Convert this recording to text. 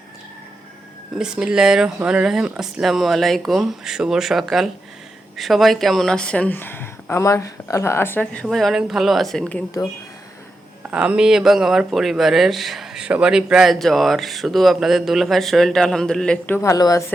বিসমিল্লাহির রহমানির রহিম। আসসালামু আলাইকুম, শুভ সকাল। সবাই কেমন আছেন? আমার আশা রাখি সবাই অনেক ভালো আছেন, কিন্তু আমি এবং আমার পরিবারের সবারই প্রায় জ্বর। শুধু আপনাদের দুলাভাইয়ের শরীরটা আলহামদুলিল্লাহ একটু ভালো আছে।